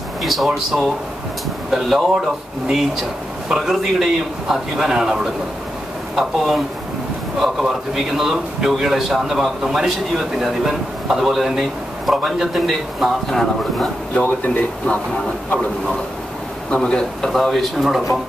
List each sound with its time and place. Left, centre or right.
0.2 s a man's voice: centre
14.2 s speech: left
16.7 s a man's voice: centre